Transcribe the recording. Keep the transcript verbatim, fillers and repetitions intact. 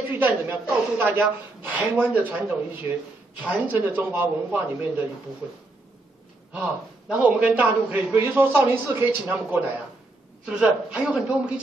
巨蛋怎么样？告诉大家台湾的传统医学传承的中华文化里面的一部分啊。然后我们跟大陆可以，比如说少林寺可以请他们过来啊，是不是？还有很多我们可以。